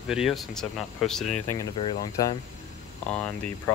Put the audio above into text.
Video since I've not posted anything in a very long time on the